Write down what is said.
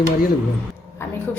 আমি খুব।